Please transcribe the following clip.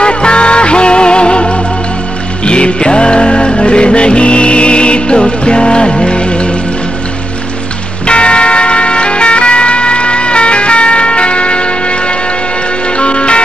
आता है। ये प्यार नहीं तो क्या है।